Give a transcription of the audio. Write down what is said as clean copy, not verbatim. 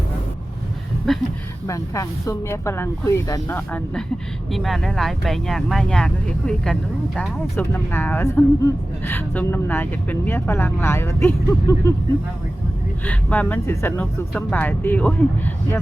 บางครั้งซุมเมียฝรั่งคุยกันเนาะอัน หิมะหลายๆไปยากมายากก็สิคุยกันโอ้ตายสมน้ำหน้าว่าซั่น สมน้ำหน้าอยากเป็นเมียฝรั่งหลายว่าติ ว่ามันสิสนุกสุขสำบายติโอ้ยอย่า